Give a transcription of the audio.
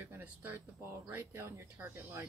You're going to start the ball right down your target line.